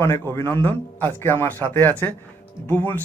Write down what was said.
অনেক অভিনন্দন। আজকে আমার সাথে আছে বুবুল।